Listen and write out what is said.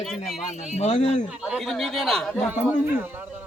ఇది మీదేనా? మా తమ్ముడు.